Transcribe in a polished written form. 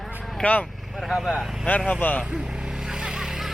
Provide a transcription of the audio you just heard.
Come. Merhaba. Merhaba.